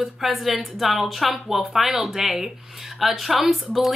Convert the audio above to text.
With President Donald Trump, well, final day. Trump's